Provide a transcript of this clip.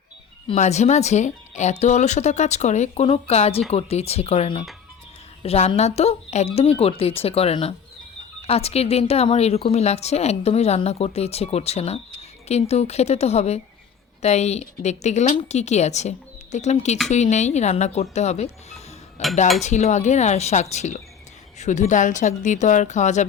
মাঝে মাঝে এত অলসতা কাজ করে, কোনো কাজই করতে ইচ্ছে করে না। রান্না তো একদমই করতে ইচ্ছে করে না। আজকের দিনটা আমার এরকমই লাগছে, একদমই রান্না করতে ইচ্ছে করছে না, কিন্তু খেতে তো হবে। তাই দেখতে গেলাম কি কি আছে, দেখলাম কিছুই নেই, রান্না করতে হবে। ডাল ছিল আগের আর শাক ছিল। শুধু ডাল শাক দিয়ে তো আর খাওয়া যাবে।